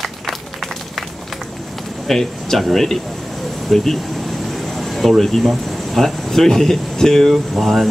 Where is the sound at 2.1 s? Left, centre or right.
Centre.